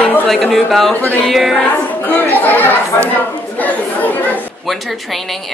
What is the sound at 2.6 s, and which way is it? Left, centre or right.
Speech, left.